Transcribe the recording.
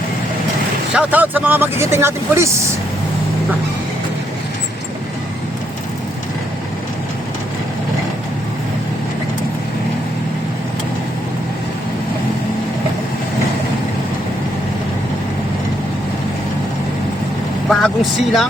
Shout out sa mga magigiting natin pulis. Bagong Silang.